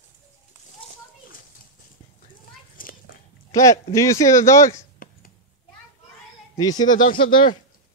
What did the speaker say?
Clet, do you see the dogs? Do you see the dogs up there?